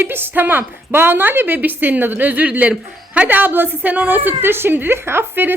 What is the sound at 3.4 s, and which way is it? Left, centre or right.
A woman's voice, right.